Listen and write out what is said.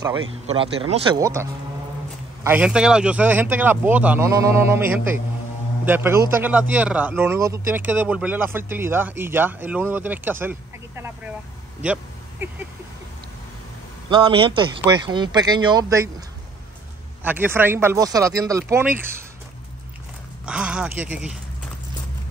Otra vez. Pero la tierra no se bota. Hay gente que yo sé de gente que las bota. No, no, no, no, no, mi gente. Después que tú tengas la tierra, lo único que tú tienes que devolverle la fertilidad y ya, es lo único que tienes que hacer. Aquí está la prueba. Yep. Nada, mi gente, pues un pequeño update. Aquí Efraín Barbosa, la tienda del Ponix. Ah, aquí, aquí, aquí.